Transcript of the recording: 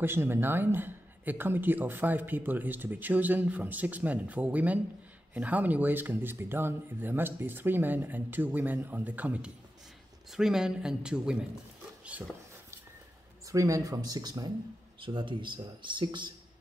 Question number 9. A committee of 5 people is to be chosen from 6 men and 4 women. In how many ways can this be done if there must be 3 men and 2 women on the committee? 3 men and 2 women. So, 3 men from 6 men. So that is 6.